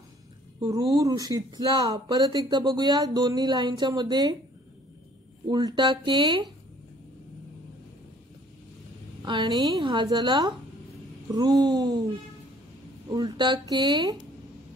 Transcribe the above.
रू ऋषीतला. परत एकदा बघूया, दोन्ही लाईनच्या मध्ये उलटा के आणि हा झाला रू, उलटा के.